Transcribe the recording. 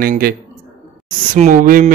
इस मूवी में।